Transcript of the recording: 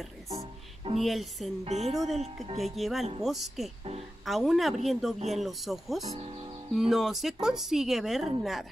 Ni el sendero del que lleva al bosque, aún abriendo bien los ojos, no se consigue ver nada.